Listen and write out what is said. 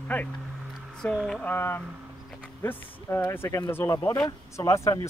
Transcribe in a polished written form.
Hi. So this is again the SolarBorder. So last time you